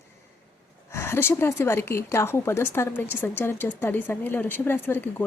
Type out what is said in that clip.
వృషభ రాశి వారికి రాహు 10వ స్థానం నుంచి సంచారం చేస్తాడు. ఈ సమయంలో వృషభ రాశి వారికి.